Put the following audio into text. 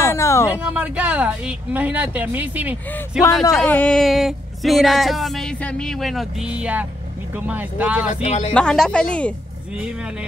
No. Bien amargada. Y imagínate, a mí si una chava me dice a mí buenos días, ¿cómo has estado? Así. ¿Vas a andar feliz? Sí, me alegro.